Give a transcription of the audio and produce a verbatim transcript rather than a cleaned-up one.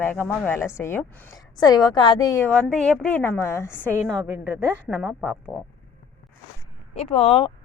வேகமாக வேலை செய்யும். சரி, ஓகே, அது வந்து எப்படி நம்ம செய்யணும் அப்படின்றது நம்ம பார்ப்போம். இப்போது.